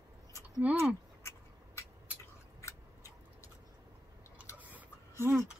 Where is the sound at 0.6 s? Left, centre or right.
Centre.